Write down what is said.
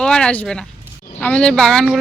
ও আর আসবে না। আমাদের বাগানগুলো।